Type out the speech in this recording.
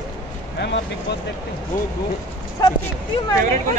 Ma'am आप big boss देखते हैं? सब देखती हूँ मैं।